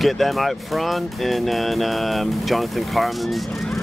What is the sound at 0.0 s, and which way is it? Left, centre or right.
Speech, centre.